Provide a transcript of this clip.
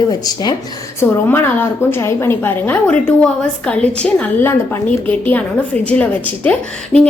வச்சுட்டேன். ஸோ ரொம்ப நல்லாயிருக்கும், ட்ரை பண்ணி பாருங்கள். ஒரு 2 ஹவர்ஸ் கழித்து நல்லா அந்த பன்னீர் கெட்டியானோன்னு ஃப்ரிட்ஜில் வச்சுட்டு நீங்கள்